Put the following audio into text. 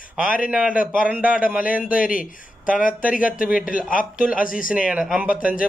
ആര്യനാട് പറണ്ടാട് മലയന്തേരി തണത്തരികത്ത് വീട്ടിൽ അബ്ദുൽ അസീസിനെയാണ് 55.